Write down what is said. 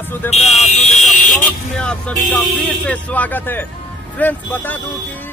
आशु देवरा blogs में आप सभी का फिर से स्वागत है। फ्रेंड्स बता दूं कि